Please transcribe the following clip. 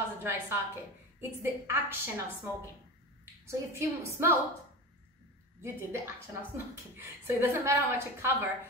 A dry socket. It's the action of smoking. So if you smoked, you did the action of smoking. So it doesn't matter how much you cover.